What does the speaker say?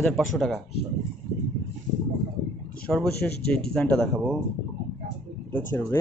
1500 টাকা। সর্বশেষ যে ডিজাইনটা দেখাবো এটা হচ্ছে।